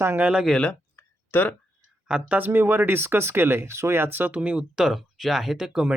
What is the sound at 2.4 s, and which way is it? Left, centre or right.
Speech, right.